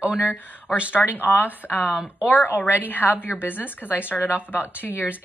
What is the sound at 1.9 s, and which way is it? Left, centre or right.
Speech, right.